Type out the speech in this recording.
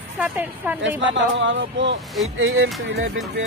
Saturday, Sunday ba Yes, ma'am, to? Araw-araw po, 8 a.m. to 11 p.m.